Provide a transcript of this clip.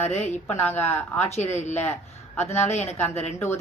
இப்போ நாங்கள் ஆட்சியில் இல்லை, அதனால எனக்கு அந்த ரெண்டு.